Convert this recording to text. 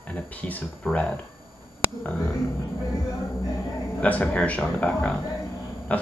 And a piece of bread. That's my parents' show in the background.